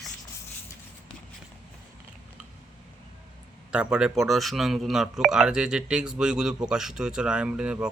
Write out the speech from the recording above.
তারপরে পড়াশোনার নতুন আউটলুক, আর যে যে টেক্সট বইগুলো প্রকাশিত হয়েছে রায়মার্টিনের।